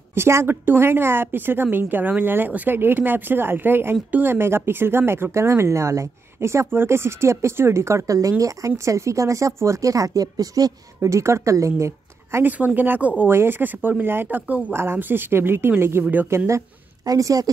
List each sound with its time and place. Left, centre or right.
0.1 s a woman's voice: right
11.0 s a woman's voice: right
12.4 s a woman's voice: right
17.0 s speech: right